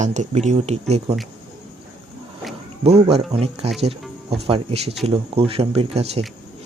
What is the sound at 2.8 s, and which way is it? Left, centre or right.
Speech, right.